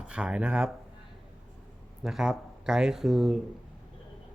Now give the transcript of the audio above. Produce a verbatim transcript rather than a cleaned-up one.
ขายนะครับ นะครับ ไกด์คือ